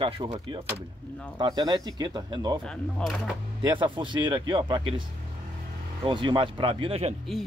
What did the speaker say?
Cachorro aqui, ó, família. Nossa. Tá até na etiqueta, é nova. Tá nova. Tem essa focinheira aqui, ó, pra aqueles cãozinhos mais brabinhos, né, gente?